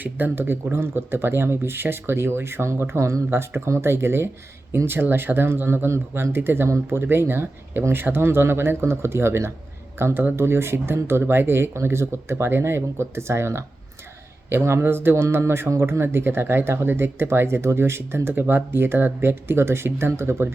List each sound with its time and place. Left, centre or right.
0.0 s speech: right
3.2 s speech: right